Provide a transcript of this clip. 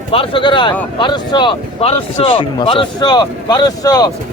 1200 গেরায়, 1200, 1200, 1200, 1200।